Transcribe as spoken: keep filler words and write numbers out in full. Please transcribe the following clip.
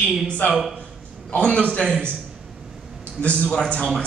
So on those days, this is what I tell myself.